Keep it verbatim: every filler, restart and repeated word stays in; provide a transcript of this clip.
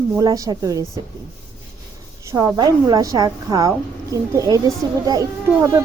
মূলা শাকের রেসিপি। সবাই মূলা শাক খাও, কিন্তু এই রেসিপিটা একটু হবে।